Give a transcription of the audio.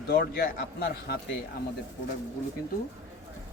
দরজায়, আপনার হাতে আমাদের প্রোডাক্টগুলো কিন্তু।